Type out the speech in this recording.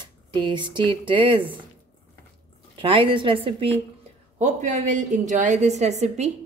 Tasty it is. Try this recipe. Hope you will enjoy this recipe.